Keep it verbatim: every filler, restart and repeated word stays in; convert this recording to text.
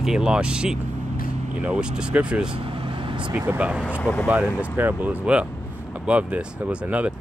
A lost sheep, you know, which the scriptures speak about, spoke about in this parable as well. Above this, there was another.